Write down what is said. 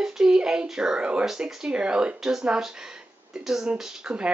58 euro or 60 euro. It doesn't compare.